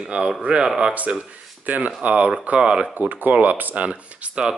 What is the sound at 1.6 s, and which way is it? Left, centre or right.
Speech, right.